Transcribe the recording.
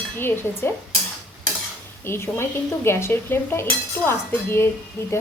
শুকিয়ে এসেছে। এই সময় কিন্তু গ্যাসের ফ্লেমটা একটু আস্তে দিয়ে দিতে।